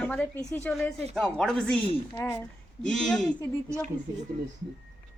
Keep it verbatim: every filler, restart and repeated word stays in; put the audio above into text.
আমাদের পিসি চলে এসেছে। বড় বেশি। হ্যাঁ, কি? দ্বিতীয় পিসি, দ্বিতীয় পিসি।